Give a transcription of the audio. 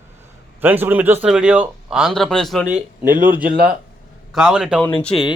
Friends, ఇప్పుడు మీరు చూస్తున్న వీడియో ఆంధ్రప్రదేశ్లోని నెల్లూరు జిల్లా కావలి టౌన్ నుంచి.